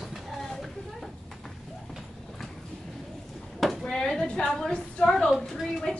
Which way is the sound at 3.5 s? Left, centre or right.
Centre.